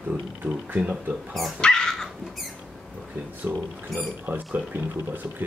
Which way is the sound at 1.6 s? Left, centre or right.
Centre.